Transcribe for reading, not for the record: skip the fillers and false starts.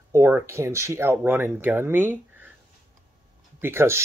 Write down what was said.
Or can she outrun and gun me? Because